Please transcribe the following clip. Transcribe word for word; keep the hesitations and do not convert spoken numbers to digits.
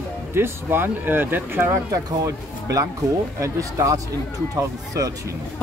This one, uh, that character called Blanco, and this starts in two thousand thirteen.